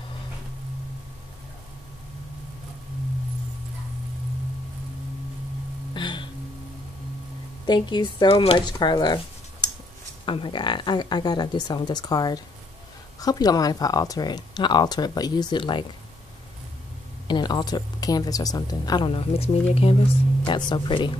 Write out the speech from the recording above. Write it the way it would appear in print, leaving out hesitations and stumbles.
Thank you so much, Carla. Oh my God, I gotta do something with this card. Hope you don't mind if I alter it. Not alter it, but use it like in an altered canvas or something. I don't know. Mixed media canvas. That's so pretty.